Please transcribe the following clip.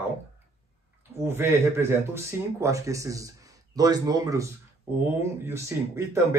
O V representa o 5, acho que esses dois números, o 1 e o 5, e também